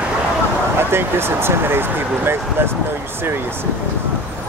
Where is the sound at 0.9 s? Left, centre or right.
Right.